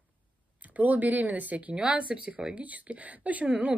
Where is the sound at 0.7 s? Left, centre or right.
Right.